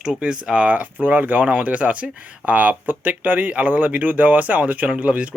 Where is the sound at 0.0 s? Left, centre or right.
Centre.